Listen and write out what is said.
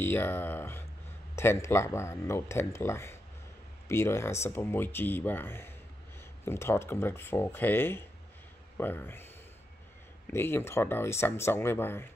10 Plus បាទ Note 10 Plus 256G បាទខ្ញុំថតកម្រិត 4K បាទនេះខ្ញុំថតដោយ Samsung ឯបាទ។